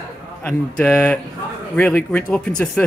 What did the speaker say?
And really up into